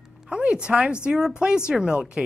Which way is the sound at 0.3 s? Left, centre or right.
Right.